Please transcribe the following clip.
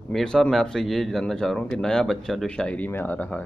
मीर साहब, मैं आपसे ये जानना चाह रहा हूँ कि नया बच्चा जो शायरी में आ रहा।